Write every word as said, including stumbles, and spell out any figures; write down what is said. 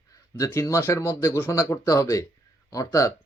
যে তিন মাসের মধ্যে ঘোষণা করতে হবে, অর্থাৎ।